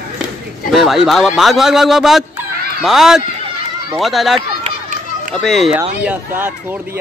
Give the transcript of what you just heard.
अबे भाई भाग भाग भाग भाग भाग भाग भाग, बहुत अलर्ट। अबे यार साथ छोड़ दिया।